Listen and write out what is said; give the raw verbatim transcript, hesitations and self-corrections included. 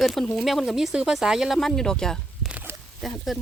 อิ้นเพิ่นหูแมวเพิ่นก็มีชื่อภาษาเยอรมันอยู่ดอกจ้ะ แต่เอิ้น